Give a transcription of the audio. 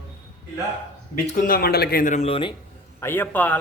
జిల్లా బిచ్కుంద మండల కేంద్రంలోని అయ్యప్ప.